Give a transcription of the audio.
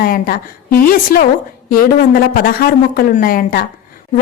యుఎస్లో 716 మొక్కలున్నాయంట.